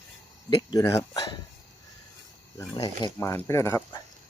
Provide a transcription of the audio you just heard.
เด็ดอยู่นะครับ หลังแรกแหกมานไปแล้วนะครับ